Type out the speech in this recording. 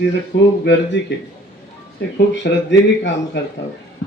तिथं खूप गर्दी केली. ते खूप श्रद्धेने काम करतात.